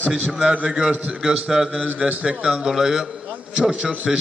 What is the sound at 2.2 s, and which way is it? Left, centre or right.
Speech, right.